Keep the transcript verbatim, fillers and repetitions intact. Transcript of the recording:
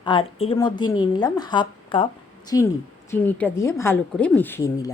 আর এর মধ্যে নিয়ে নিলাম হাফ কাপ চিনি। চিনিটা দিয়ে ভালো করে মিশিয়ে নিলাম।